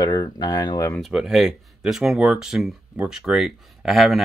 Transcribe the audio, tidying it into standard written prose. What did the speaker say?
Better 911s, but hey, this one works and works great. I haven't